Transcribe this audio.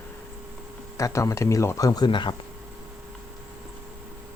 การ์ดจอมันจะมีโหลดเพิ่มขึ้นนะครับ